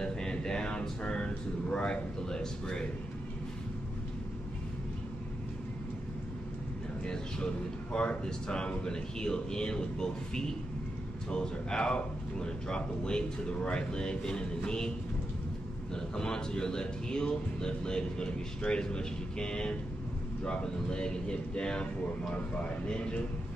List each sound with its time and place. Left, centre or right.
0.0 s speech: centre
7.1 s a man's voice: centre
15.9 s a man's voice: centre